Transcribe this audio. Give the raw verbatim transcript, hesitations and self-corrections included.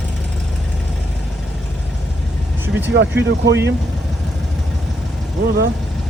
Şu bitik aküyü de koyayım. Bunu da.